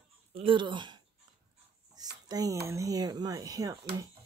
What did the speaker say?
Little stand here, it might help me.